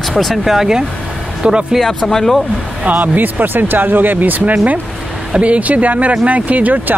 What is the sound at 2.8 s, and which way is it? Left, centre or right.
Speech, right.